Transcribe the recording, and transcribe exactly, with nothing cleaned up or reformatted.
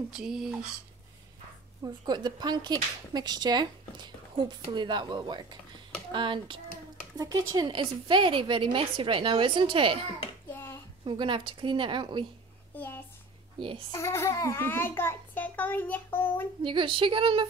Jeez. We've got the pancake mixture. Hopefully that will work. And the kitchen is very, very messy right now, isn't it? Yeah. We're gonna have to clean it, aren't we? Yes. Yes. I got sugar on your phone. You got sugar on my